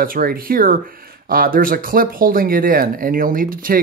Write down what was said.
That's right here. There's a clip holding it in, and you'll need to take